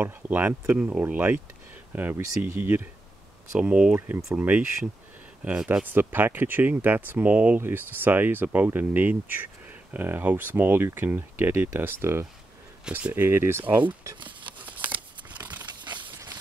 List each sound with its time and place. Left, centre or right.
0.0 s speech: right
0.7 s speech: centre
1.0 s speech: right
3.5 s speech: centre
5.7 s speech: right
14.6 s scissors: right
15.9 s a sound: right